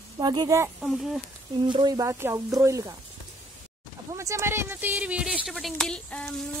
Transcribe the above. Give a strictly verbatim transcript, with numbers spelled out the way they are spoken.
ബാക്കിയൊക്കെ നമുക്ക് ഇൻട്രോയിൽ, ബാക്കി ഔട്ട്ഡ്രോയിൽ കാണാം. അപ്പോൾ മച്ചാന്മാരെ, ഇന്നത്തെ ഈ ഒരു വീഡിയോ ഇഷ്ടപ്പെട്ടെങ്കിൽ.